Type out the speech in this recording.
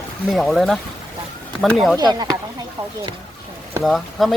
เหนียวเลยนะ มันเหนียวจะ ต้องเย็นนะคะต้องให้เขาเย็น เหรอถ้าไม่